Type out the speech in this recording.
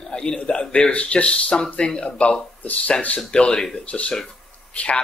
There's just something about the sensibility that just sort of